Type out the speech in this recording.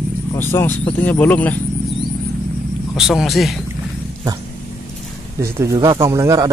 Kosong sepertinya belum nih. Kosong masih. Nah, di situ juga kamu mendengar ada.